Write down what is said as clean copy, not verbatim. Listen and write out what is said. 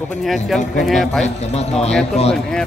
ເພິ່ນແຫ່ທຽນ ເພິ່ນກໍແຫ່ໄປເນາະ ແຫ່ຕົ້ນເຜິ້ງແຫ່